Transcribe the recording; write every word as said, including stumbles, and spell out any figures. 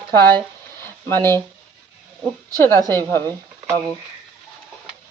খায়, মানে উঠছে না সেইভাবে বাবু।